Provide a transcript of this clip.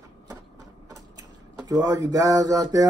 To all you guys out there.